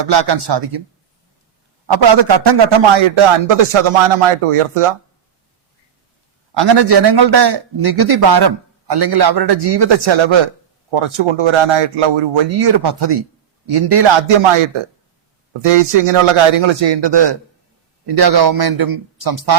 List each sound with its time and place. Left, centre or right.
0.0 s a man's voice: right
1.9 s a man's voice: right
6.5 s a man's voice: right
15.6 s a man's voice: right